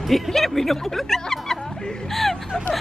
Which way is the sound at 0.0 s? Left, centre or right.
Centre.